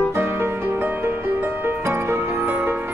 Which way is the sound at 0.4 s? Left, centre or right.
Right.